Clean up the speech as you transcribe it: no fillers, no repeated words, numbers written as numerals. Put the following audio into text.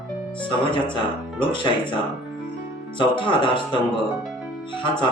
समाजाचा, लोकशाहीचा चौथा आधारस्तंभ हाच.